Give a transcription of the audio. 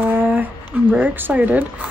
I'm very excited.